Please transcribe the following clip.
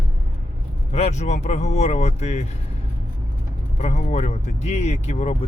Раджу вам проговорювати дії, які ви робите.